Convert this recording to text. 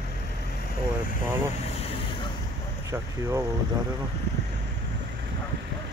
Ovo je palo, čak i ovo udarilo.